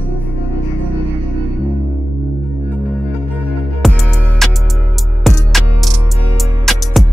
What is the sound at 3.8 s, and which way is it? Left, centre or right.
Music, centre.